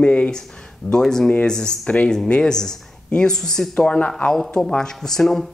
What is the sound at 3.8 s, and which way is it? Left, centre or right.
A woman's voice, left.